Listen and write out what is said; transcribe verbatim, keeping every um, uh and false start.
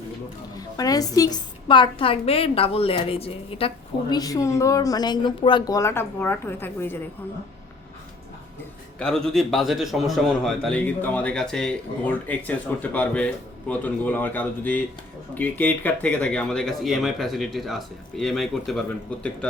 মানে six part থাকবে, double layer. এই যে এটা খুবই সুন্দর, মানে একদম পুরো গলাটা ভরাট হয়ে থাকবে। এই যে দেখুন। কারো যদি বাজেটের সমস্যা মনে হয়, তাহলে কিন্তু আমাদের কাছে গোল্ড এক্সচেঞ্জ করতে পারবে, পুরাতন গোল্ড। আবার কারো যদি ক্রেডিট কার্ড থেকে থাকে, আমাদের কাছে ইএমআই ফ্যাসিলিটি আছে, ইএমআই করতে পারবেন প্রত্যেকটা।